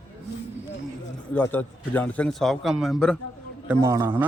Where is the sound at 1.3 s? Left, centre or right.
Centre.